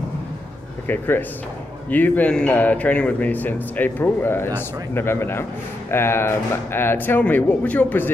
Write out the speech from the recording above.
Okay, Chris, you've been training with me since April. That's right. November now. Tell me, what was your position?